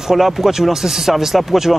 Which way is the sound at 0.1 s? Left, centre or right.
Centre.